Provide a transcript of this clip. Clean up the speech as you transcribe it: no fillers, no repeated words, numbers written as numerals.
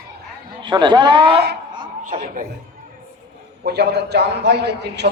শোনেন যারা শাফিক ভাই, ওই যে আমাদের চান ভাই যে 300।